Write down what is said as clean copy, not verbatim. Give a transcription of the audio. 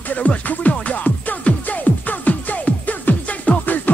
Get a rush going on, y'all. Go DJ, go DJ, go DJ, Pump this.